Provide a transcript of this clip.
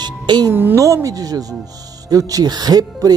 Em nome de Jesus, eu te repreendo.